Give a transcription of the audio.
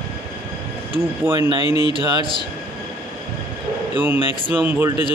2.98 hertz এবং maximum voltage.